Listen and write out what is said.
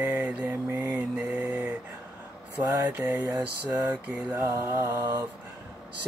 Mine, Friday, I suck it off.